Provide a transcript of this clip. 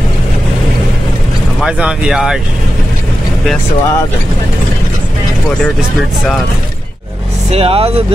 Mais uma viagem abençoada. Poder do Espírito Santo. Ceasa.